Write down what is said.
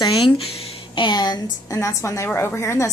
Thing. And that's when they were over here in this.